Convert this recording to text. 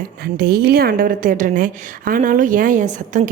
நான் டெய்லி ஆண்டவரை தேடுறேனே, ஆனாலும் ஏன் என் சத்தம்